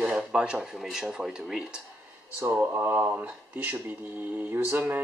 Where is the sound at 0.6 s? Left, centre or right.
Centre.